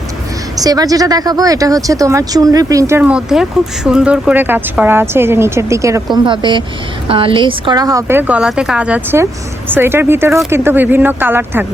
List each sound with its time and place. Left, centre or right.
0.6 s speech: centre